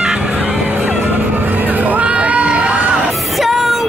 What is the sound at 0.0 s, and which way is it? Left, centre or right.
Music, right.